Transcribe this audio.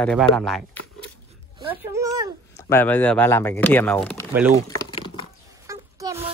Để ba làm lại. Bây giờ ba làm bằng cái thìa màu blue.